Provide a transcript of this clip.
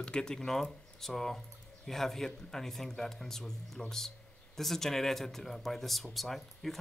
.gitignore. So you have here anything that ends with logs. This is generated by this website.